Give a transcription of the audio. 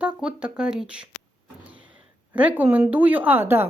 Так, от така річ. Рекомендую. А, да.